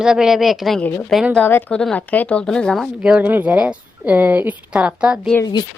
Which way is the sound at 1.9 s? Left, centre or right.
Left.